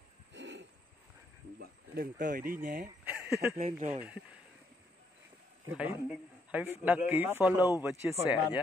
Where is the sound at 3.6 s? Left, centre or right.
Right.